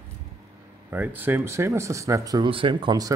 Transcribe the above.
Right, same as a snap swivel, same concept.